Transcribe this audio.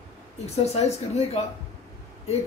Exercise करने का एक।